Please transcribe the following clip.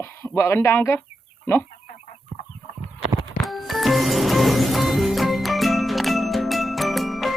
Buat rendang ke? No?